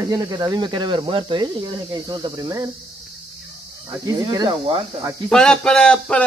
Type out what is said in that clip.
Diciendo que David me quiere ver muerto, ¿eh? Yo le dije que insulta primero. Aquí si quieres. Aguanta. Aquí para.